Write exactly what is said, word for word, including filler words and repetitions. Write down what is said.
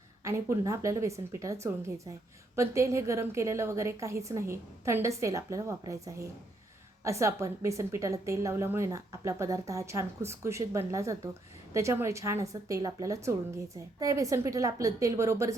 आणि पुन्हा आपल्याला बेसन पिठाला चोळून घ्यायचं आहे. पण तेल हे गरम केलेलं वगैरे काहीच नाही, थंडच तेल आपल्याला वापरायचं आहे. असं आपण बेसन पिठाला तेल लावल्यामुळे ना आपला पदार्थ हा छान खुसखुशीत बनला जातो, त्याच्यामुळे छान असं तेल आपल्याला चोळून घ्यायचं आहे. त्या बेसन पिठाला आपलं तेल बरोबर.